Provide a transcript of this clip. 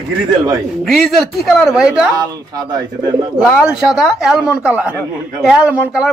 Grizzle ভাই। Grizzle কি colour ভাই এটা? লাল সাদা আইছে দেন না। লাল সাদা almond colour. Almond colour. Almond colour.